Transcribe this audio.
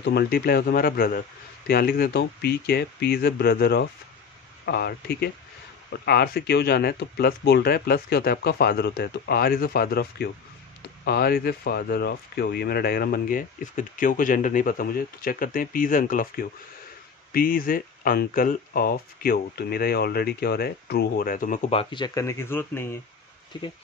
तो मल्टीप्लाई होता है हमारा ब्रदर, तो यहाँ लिख देता हूँ पी क्या है, P is a brother of R, ठीक है। और आर से क्यू जाना है तो प्लस बोल रहा है, प्लस क्या होता है आपका फादर होता है, तो R is a father of Q, तो R is a father of Q। ये मेरा डायग्राम बन गया है। इसका क्यू का जेंडर नहीं पता मुझे, तो चेक करते हैं। P is a uncle of Q, P is a uncle of Q, तो मेरा ये ऑलरेडी क्या हो रहा है, ट्रू हो रहा है, तो मेरे को बाकी चेक करने की ज़रूरत नहीं है, ठीक है।